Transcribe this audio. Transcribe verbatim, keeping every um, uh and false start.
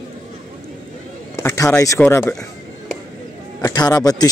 अठारह स्कोर अब, अठारह बत्तीस।